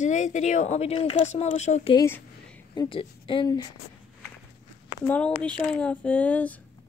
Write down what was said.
Today's video, I'll be doing a custom model showcase, and the model we'll be showing off is